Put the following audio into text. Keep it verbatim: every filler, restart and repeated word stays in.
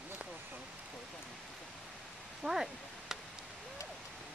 What?